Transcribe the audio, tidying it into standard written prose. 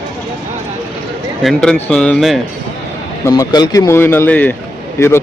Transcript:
ಎಂಟ್ರೆನ್ಸ್ನಲ್ಲೇ ನಮ್ಮ ಕಲ್ಕಿ ಮೂವಿನಲ್ಲಿ ಹೀರೋ.